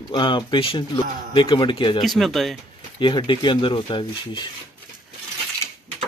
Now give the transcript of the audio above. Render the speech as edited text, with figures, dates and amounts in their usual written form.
Patient recommend किया जाता है। किसमें होता है? ये हड्डी के अंदर होता है विशेष।